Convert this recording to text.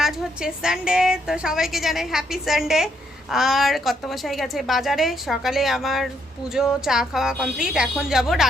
আজ হচ্ছে সানডে, তো সবাইকে জানাই হ্যাপি সানডে। আর কর্তামশাই গেছে বাজারে, সকালে আমার পুজো চা খাওয়া কমপ্লিট, এখন যাব।